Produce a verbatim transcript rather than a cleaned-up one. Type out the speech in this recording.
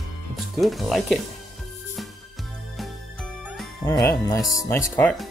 Looks good. I like it. All right, nice, nice card.